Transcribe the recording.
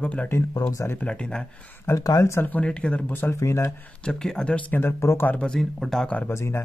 कार्बोप्लेटिन और ऑक्सालिप्लेटिन है। Alkyl sulfonate के अंदर बुसल्फेन है, जबकि अदर्स के अंदर प्रोकार्बाजीन और डाकार्बाजीन है।